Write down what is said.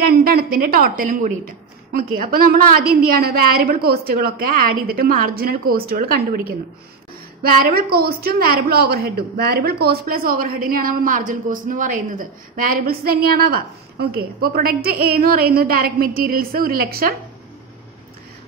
രണ്ടെണ്ണത്തിന്റെ ടോട്ടലും കൂടിയിട്ട്. ഓക്കെ, അപ്പോൾ നമ്മൾ ആദ്യം എന്ത് ചെയ്യാണ്? വാരിയബിൾ കോസ്റ്റുകളൊക്കെ ആഡ് ചെയ്തിട്ട് മാർജിനൽ കോസ്റ്റുകൾ കണ്ടുപിടിക്കുന്നു. വാരിയബിൾ കോസ്റ്റും വാരിയബിൾ ഓവർഹെഡും, variable cost plus ഓവർഹെഡിനെയാണ് നമ്മൾ മാർജിനൽ കോസ്റ്റ് എന്ന് പറയുന്നത്. വാരിയബിൾസ് തന്നെയാണ് അവ. ഓക്കെ, അപ്പോൾ പ്രൊഡക്റ്റ് എ എന്ന് പറയുന്നത് ഡയറക്ട് മെറ്റീരിയൽസ് 1 ലക്ഷം.